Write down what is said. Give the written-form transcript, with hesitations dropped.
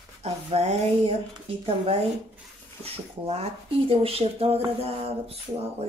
Aveia e também o chocolate. E tem um cheiro tão agradável, pessoal.